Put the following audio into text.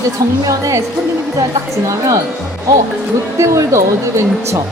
이제 정면에 스폰지니 피자를 딱 지나면 롯데월드 어드벤처.